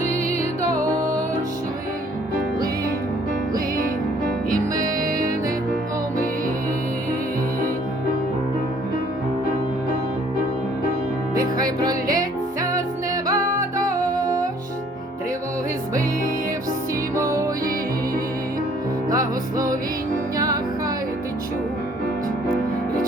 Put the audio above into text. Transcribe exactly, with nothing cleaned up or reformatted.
Дощ, лий, лий, лий, і мене омий. Нехай пролється з неба дощ, тривоги збиє всі мої, благословіння хай течуть.